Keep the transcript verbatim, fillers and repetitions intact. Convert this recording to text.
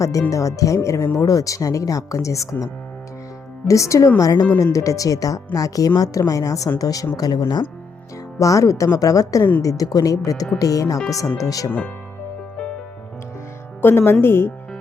పద్దెనిమిదవ అధ్యాయం ఇరవై మూడో వచనాన్ని జ్ఞాపకం చేసుకుందాం. దుష్టులు మరణమునందుట చేత నాకేమాత్రమైన సంతోషము కలుగునా? వారు తమ ప్రవర్తనను దిద్దుకొని బ్రతుకుటయే నాకు సంతోషము. కొంతమంది.